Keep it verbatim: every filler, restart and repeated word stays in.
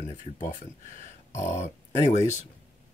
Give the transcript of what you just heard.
If you're buffing. Uh, anyways.